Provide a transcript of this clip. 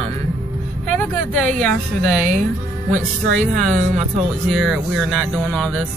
Had a good day yesterday. Went straight home. I told Jared we are not doing all this.